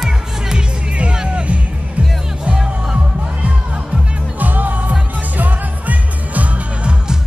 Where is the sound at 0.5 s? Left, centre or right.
Right.